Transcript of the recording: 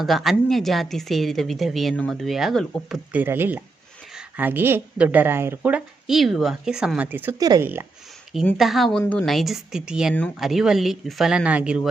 ಅನ್ಯ ಜಾತಿ ಸೇರಿದ ವಿಧವೆಯನ್ನು ಮದುವೆಯಾಗಲು ಒಪ್ಪುತ್ತಿರಲಿಲ್ಲ. ಹಾಗೆಯೇ ದೊಡ್ಡರಾಯರು ಕೂಡ ಈ ವಿವಾಹಕ್ಕೆ ಸಮ್ಮತಿಸುತ್ತಿರಲಿಲ್ಲ. ಇಂತಹ ಒಂದು ನೈಜ ಸ್ಥಿತಿಯನ್ನು ಅರಿಯುವಲ್ಲಿ ವಿಫಲನಾಗಿರುವ.